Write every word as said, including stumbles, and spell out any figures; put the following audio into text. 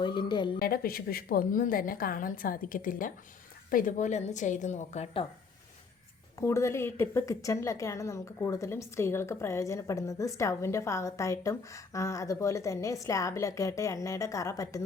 ഓയിലിന്റെ എല്ലായുടെ പിശു പിശുപ്പ് ഒന്നും തന്നെ കാണാൻ സാധിക്കത്തില്ല. അപ്പോൾ ഇതുപോലെ ഒന്ന് ചെയ്ത് നോക്കാം കേട്ടോ. കൂടുതൽ ഈ ടിപ്പ് കിച്ചണിലൊക്കെയാണ് നമുക്ക് കൂടുതലും സ്ത്രീകൾക്ക് പ്രയോജനപ്പെടുന്നത്. സ്റ്റൗവിന്റെ ഭാഗത്തായിട്ടും അതുപോലെ തന്നെ സ്ലാബിലൊക്കെ ആയിട്ട് എണ്ണയുടെ കറ പറ്റുന്ന.